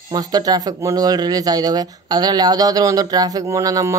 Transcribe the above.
ಮಸ್ತ್ traffic ಮೋಡ್ಗಳು release ಆಗಿದ್ದಾವೆ. ಅದರಲ್ಲಿ ಯಾವುದಾದ್ರೂ ಒಂದು ಟ್ರಾಫಿಕ್ ಮೋಡ್ನ ನಮ್ಮ.